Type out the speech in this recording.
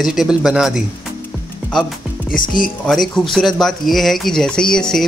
Vegetable बना दी। अब इसकी और एक खूबसूरत बात यह है कि जैसे ही ये सेब